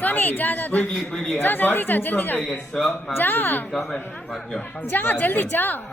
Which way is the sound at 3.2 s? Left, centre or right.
Left.